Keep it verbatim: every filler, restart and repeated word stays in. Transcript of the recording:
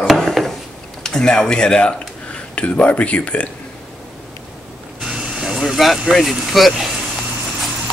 And now we head out to the barbecue pit. Now we're about ready to put